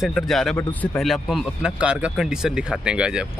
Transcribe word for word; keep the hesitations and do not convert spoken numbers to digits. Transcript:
Centre जा रहे हैं, बट उससे पहले आपको हम अपना कार का कंडीशन दिखाते हैं गाइस आपको।